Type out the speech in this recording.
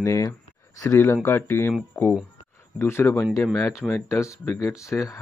ने श्रीलंका टीम को दूसरे one day match में 10 विकेट से।